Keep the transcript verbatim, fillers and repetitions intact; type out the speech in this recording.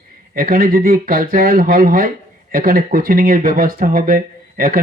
এখানে যদি কালচারাল হল হয়, এখানে কোচিংয়ের ব্যবস্থা হবে। এখানে।